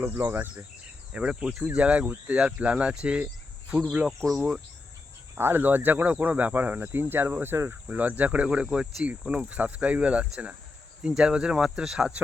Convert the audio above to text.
Blog আসবে। এবারে প্রচুর জায়গায় ঘুরতে যাওয়ার প্ল্যান আছে, ফুড ব্লগ করব। আর লজ্জা করার কোনো ব্যাপার হবে না। 3-4 বছর লজ্জা করে করে করছি, কোনো সাবস্ক্রাইবার আসছে না। 3-4 বছরে মাত্র 700।